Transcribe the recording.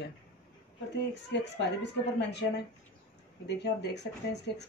है। इसकी एक्सपायरी भी इसके ऊपर मेंशन है, देखिए आप देख सकते हैं इसकी।